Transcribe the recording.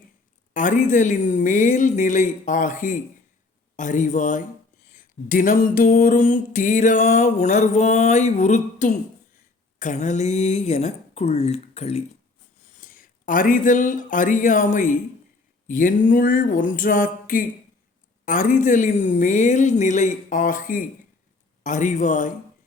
அறிதலின் மேல் நிலை ஆகி அறிவாய். தினம்தோறும் தீரா உணர்வாய் உறுத்தும் கனலே எனக்குள் களி. அறிதல் அறியாமை என்னுள் ஒன்றாக்கி அறிதலின் மேல் நிலை ஆகி அறிவாய்.